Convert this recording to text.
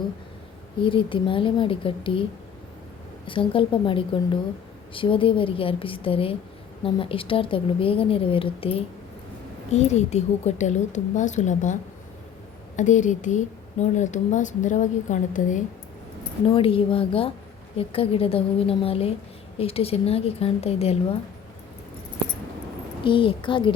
ಈ ರೀತಿ ಮಾಲೆ ಮಾಡಿ ಕಟ್ಟಿ ಸಂಕಲ್ಪ ಮಾಡಿಕೊಂಡು ಶಿವದೇವರಿಗೆ ಅರ್ಪಿಸಿದರೆ ನಮ್ಮ ಇಷ್ಟಾರ್ಥಗಳು ಬೇಗ ನೆರವೇರುತ್ತೆ. ಈ ರೀತಿ ಹೂ ಕಟ್ಟಲು ತುಂಬ ಸುಲಭ, ಅದೇ ರೀತಿ ನೋಡಲು ತುಂಬ ಸುಂದರವಾಗಿಯೂ ಕಾಣುತ್ತದೆ. ನೋಡಿ, ಇವಾಗ ಎಕ್ಕ ಗಿಡದ ಹೂವಿನ ಮಾಲೆ ಎಷ್ಟು ಚೆನ್ನಾಗಿ ಕಾಣ್ತಾ ಇದೆ ಅಲ್ವಾ? ಈ ಎಕ್ಕ ಗಿಡ.